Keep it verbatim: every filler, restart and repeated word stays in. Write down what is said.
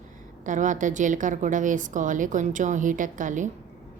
తర్వాత జీలకర్ర కూడా వేసుకోవాలి. కొంచెం హీట్ ఎక్కాలి.